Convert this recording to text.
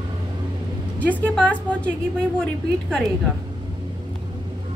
जिसके पास पहुंचेगी भाई वो रिपीट करेगा।